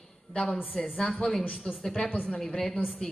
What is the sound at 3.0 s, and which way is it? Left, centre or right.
Speech, left.